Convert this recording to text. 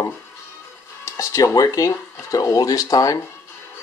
Still working after all this time.